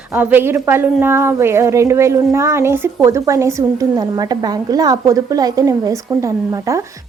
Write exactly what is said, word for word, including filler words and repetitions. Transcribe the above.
వెయ్యి రూపాయలు ఉన్నా రెండు వేలు ఉన్నా అనేసి పొదుపు అనేసి ఉంటుందన్నమాట బ్యాంకులో. ఆ పొదుపులో అయితే నేను వేసుకుంటాను అనమాట.